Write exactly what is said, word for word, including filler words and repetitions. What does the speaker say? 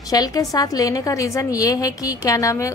Shell के साथ लेने का रीज़न ये है कि क्या नाम है।